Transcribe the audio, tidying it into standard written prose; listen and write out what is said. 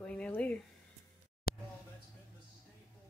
Going there later.